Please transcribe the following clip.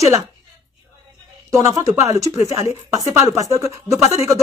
Tu es là. Ton enfant te parle, tu préfères aller passer par le pasteur que le pasteur dit que.